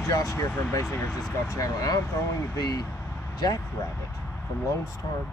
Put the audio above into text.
Josh here from Baysinger's Disc Golf Channel, and I'm throwing the Jackrabbit from Lone Star